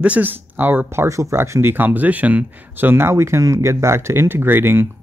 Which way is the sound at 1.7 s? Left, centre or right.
Right.